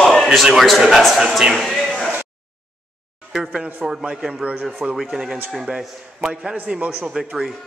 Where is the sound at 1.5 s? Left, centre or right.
Centre.